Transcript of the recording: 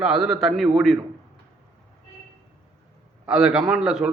அதில் தண்ணி ஓடிடும். அதை கமாண்டில்.